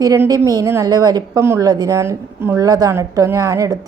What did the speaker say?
തിരണ്ടി മീൻ നല്ല വലിപ്പമുള്ളതാണ് കേട്ടോ ഞാൻ.